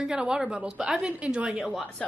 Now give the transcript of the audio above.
Drink out of water bottles, but I've been enjoying it a lot, so.